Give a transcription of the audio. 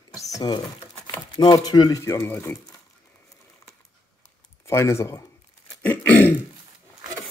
So. Natürlich die Anleitung. Feine Sache.